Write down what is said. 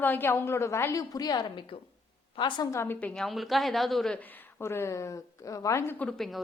ஆகி அவங்களோட வேல்யூ புரிய ஆரம்பிக்கும். பாசம் காமிப்பீங்க, அவங்களுக்காக ஏதாவது ஒரு ஒரு வாங்கி கொடுப்பீங்க.